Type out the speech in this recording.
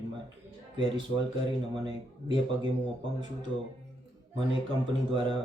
Query solve કરીને મને બે પગે હું અપંગ છું, તો મને કંપની દ્વારા.